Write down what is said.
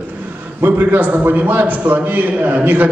Мы прекрасно понимаем, что они не хотят.